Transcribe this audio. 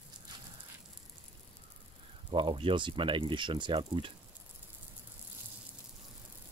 Aber auch hier sieht man eigentlich schon sehr gut.